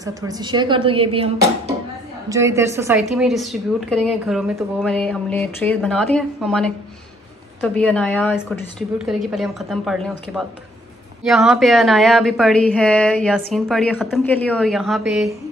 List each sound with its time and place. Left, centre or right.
0.0 s a woman's voice: centre